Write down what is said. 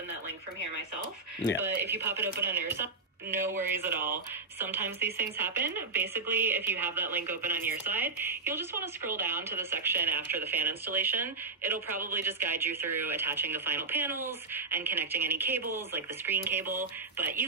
That link from here myself. Yeah. But if you pop it open on your side, no worries at all. Sometimes these things happen. Basically, if you have that link open on your side, you'll just want to scroll down to the section after the fan installation. It'll probably just guide you through attaching the final panels and connecting any cables, like the screen cable. But you